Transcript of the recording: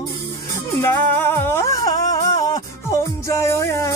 나 혼자여야.